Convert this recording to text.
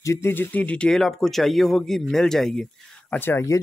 जितनी जितनी डिटेल आपको चाहिए होगी मिल जाएगी। अच्छा, ये।